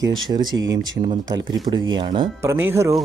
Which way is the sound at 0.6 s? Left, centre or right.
Right.